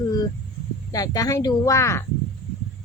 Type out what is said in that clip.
คือ อยากจะให้ดูว่า